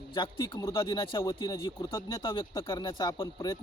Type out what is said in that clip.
जागतिक मृदा दिनाच्या वतीनं जी कृतज्ञता व्यक्त करण्याचा आपण प्रयत्न.